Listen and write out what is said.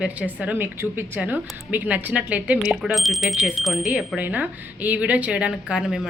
Prepare చేస్తారో మీకు చూపించాను. మీకు నచ్చినట్లయితే మీరు కూడా ప్రిపేర్ చేసుకోండి ఎప్పుడైనా. ఈ వీడియో చేయడానికి కారణం ఏమంటే.